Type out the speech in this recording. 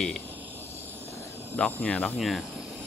Đót nha, đót nha.